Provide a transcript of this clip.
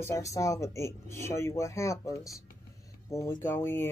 Here's our solvent ink. Show you what happens when we go in.